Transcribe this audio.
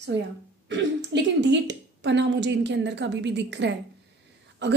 सो या लेकिन ढीठपना मुझे इनके अंदर का अभी भी दिख रहा है। अगर।